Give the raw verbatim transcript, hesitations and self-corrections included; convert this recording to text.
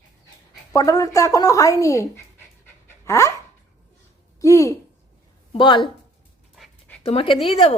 পটলের তো এখনো হয়নি। হ্যাঁ, কি বল, তোমাকে দিয়ে দেবো।